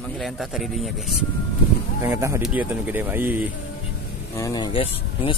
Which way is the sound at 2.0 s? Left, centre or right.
Centre.